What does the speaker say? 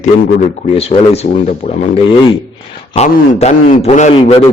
தேன் கொடுக்கக்கூடிய சோலை சூழ்ந்த புலமங்கையை அம் தன் புனல் வரு.